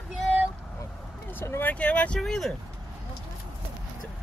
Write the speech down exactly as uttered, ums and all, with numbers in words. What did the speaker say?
You. So nobody care about you either.